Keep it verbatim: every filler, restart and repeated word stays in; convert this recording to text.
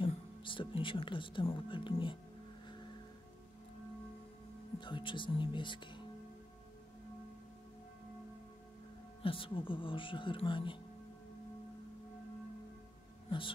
sto pięćdziesiąt lat temu w Berlinie do Ojczyzny Niebieskiej. Na sługo Boży Hermanie. Na